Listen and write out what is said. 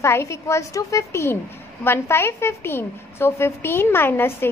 5 equals to 15. 1 5 15. So 15 minus 6.